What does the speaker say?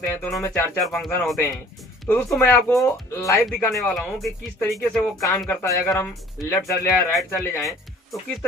हैं, दोनों में चार चार फंक्शन होते हैं। तो दोस्तों मैं आपको लाइव दिखाने वाला हूं कि किस तरीके से वो काम करता है। अगर हम लेफ्ट साइड ले जाए, राइट साइड ले जाएं तो किस